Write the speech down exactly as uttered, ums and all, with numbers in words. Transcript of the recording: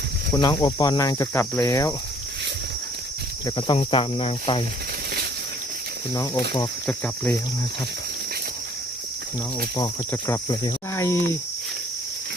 คุณน้องโอปอนนางจะกลับแล้ว เดี๋ยวก็ต้องตามนางไป คุณน้องโอปอก็จะกลับแล้วนะครับ คุณน้องโอปอก็จะกลับแล้วไอ